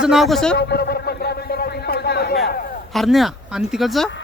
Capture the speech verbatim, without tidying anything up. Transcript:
नाव कसं? हरण्या. आणि तिकडचं?